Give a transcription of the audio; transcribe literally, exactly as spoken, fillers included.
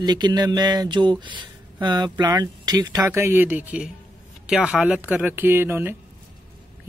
लेकिन मैं जो प्लांट ठीक ठाक है, ये देखिए क्या हालत कर रखी है इन्होंने।